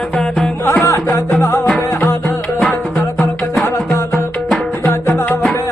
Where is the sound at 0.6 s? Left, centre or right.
Left.